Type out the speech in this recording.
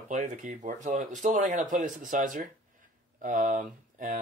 Play the keyboard. So I'm still learning how to play the synthesizer, and.